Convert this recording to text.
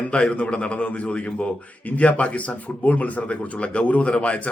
എന്തായിരുന്നു ഇവിടെ നടന്നതെന്ന് ചോദിക്കുമ്പോൾ ഇന്ത്യ പാകിസ്ഥാൻ ഫുട്ബോൾ മത്സരത്തെക്കുറിച്ചുള്ള ഗൗരവതരമായ